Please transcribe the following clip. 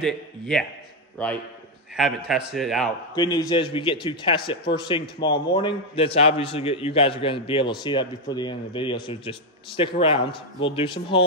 It yet, right? Haven't tested it out. Good news is we get to test it first thing tomorrow morning. That's obviously good. You guys are going to be able to see that before the end of the video, so just stick around. We'll do some home.